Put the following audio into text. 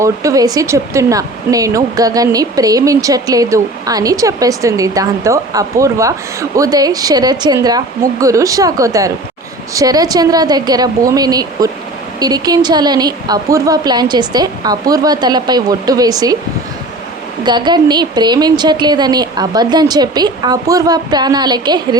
ఒట్టు వేసి చెప్తున్నా, నేను గగన్ని ప్రేమించట్లేదు అని చెప్పేస్తుంది. దాంతో అపూర్వ, ఉదయ్, శరత్చంద్ర ముగ్గురు షాక్ అవుతారు. శరత్చంద్ర దగ్గర భూమిని ఇరికించాలని అపూర్వ ప్లాన్ చేస్తే అపూర్వ తలపై ఒట్టు వేసి గగన్ని ప్రేమించట్లేదని అబద్ధం చెప్పి అపూర్వ ప్రాణాలకే.